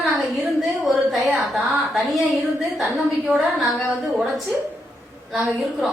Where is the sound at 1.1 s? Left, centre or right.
Centre.